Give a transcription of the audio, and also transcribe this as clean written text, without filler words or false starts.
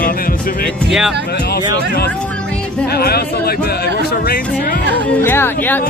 I'm assuming. Yeah. But also I also like that it works for rain too. Yeah.